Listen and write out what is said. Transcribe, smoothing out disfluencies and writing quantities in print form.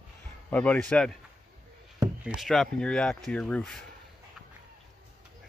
My buddy said, you're strapping your yak to your roof.